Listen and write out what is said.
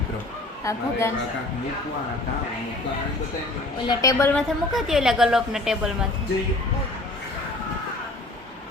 આ ભગવાન. કાંઈક મૂકવાના કામ મૂકવાના બધાય. ઓલા ટેબલ માથે મૂકાતી, ઓલા ગલોપના ટેબલ માથે. જોઈએ.